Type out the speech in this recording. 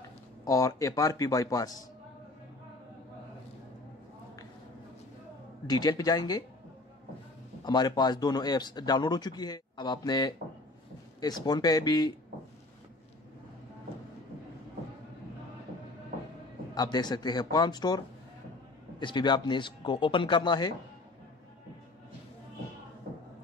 और FRP bypass. Detail पे जाएंगे, हमारे पास दोनों ऐप्स डाउनलोड हो चुकी है। अब आपने इस फ़ोन पे भी आप देख सकते हैं पाम स्टोर, इस पे भी आपने इसको ओपन करना है।